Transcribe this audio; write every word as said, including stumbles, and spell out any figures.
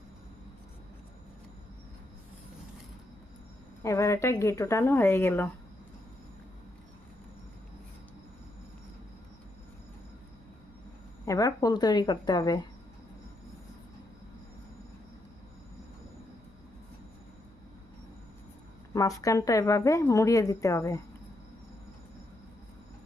এবার এটা গিট ওঠানো হয়ে গেল। এবার ফুল তৈরি করতে হবে। মাঝখানটা এভাবে মুড়িয়ে দিতে হবে।